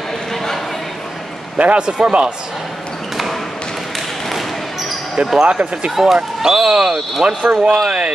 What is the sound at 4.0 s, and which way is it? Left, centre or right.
Basketball bounce, centre.